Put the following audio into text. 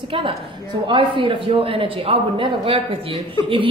Together. So I feed off your energy. I would never work with you if